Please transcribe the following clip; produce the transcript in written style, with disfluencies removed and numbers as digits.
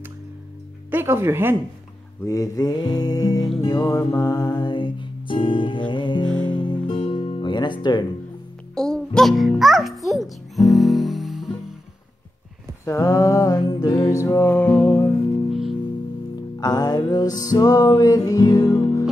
Take off your hand. Within your mighty hand. O, Yana's turn. In the ocean. Thunders roar. I will soar with you.